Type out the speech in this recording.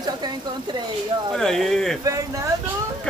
É o que eu encontrei, olha. Olha aí. Fernando.